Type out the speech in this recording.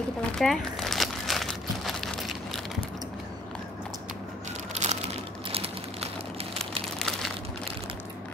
Kita makan.